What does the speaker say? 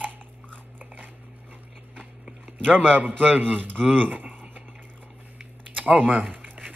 That mashed potatoes is good. Oh, man.